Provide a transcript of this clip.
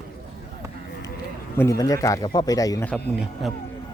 มื้อนี้บรรยากาศกับพ่อไปได้อยู่นะครับมื้อนี้นะครับ